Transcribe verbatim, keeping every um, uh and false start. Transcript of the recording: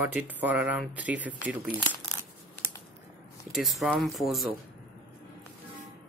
Bought it for around three fifty rupees. It is from Fozo.